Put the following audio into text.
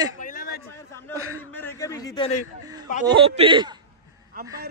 पहला मैच सामने वाले टीम में रह के भी जीते नहीं। ओपी। अंपायर।